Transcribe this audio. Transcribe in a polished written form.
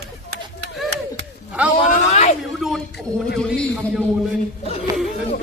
เอามาแล้วนะหมิวดูดโอ้โหเจลลี่คำเดียวเลย